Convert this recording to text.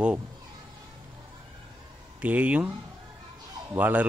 தேயும் வளரும்.